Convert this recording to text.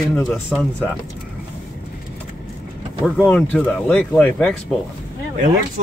Into the sunset. We're going to the Lakelife Expo. It looks